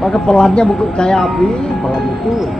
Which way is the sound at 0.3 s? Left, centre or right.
Left.